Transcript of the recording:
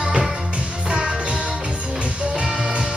サインして。